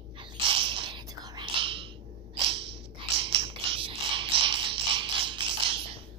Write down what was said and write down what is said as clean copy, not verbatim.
At least 10 minutes ago, right? Okay, guys, I'm gonna show you.